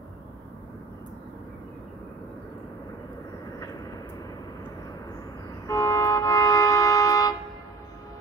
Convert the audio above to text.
(no speech)